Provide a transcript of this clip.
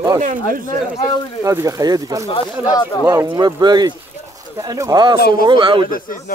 هذيك أخي هذيك، اللهم بارك. ها صوروا وعاودوا.